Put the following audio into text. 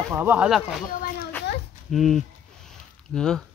दाखवा, हा दाखवा. हम्म. हो.